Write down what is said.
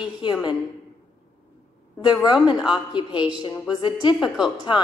Human. The Roman occupation was a difficult time.